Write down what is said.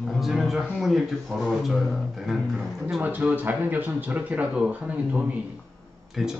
앉으면 좀 항문이 이렇게 벌어져야 되는 그런 거죠. 근데 뭐 저 작은 겹선 저렇게라도 하는 게 도움이 되죠.